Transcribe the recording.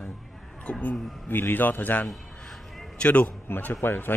Cũng vì lý do thời gian chưa đủ mà chưa quay được cho.